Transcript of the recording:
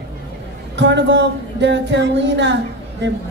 Carnival de Carolina de.